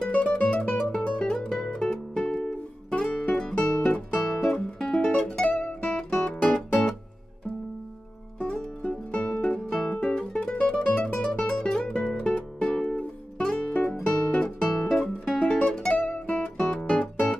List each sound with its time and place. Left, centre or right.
0.0 s music: left
4.3 s music: centre; by 6.9 s left
8.4 s music: left
14.7 s guitar: centre
15.4 s music: centre